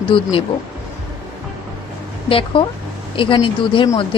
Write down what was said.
দুধ নেব। দেখো, এখানে দুধের মধ্যে।